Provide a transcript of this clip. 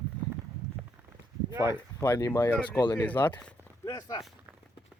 Файний має розколений зад. Леса.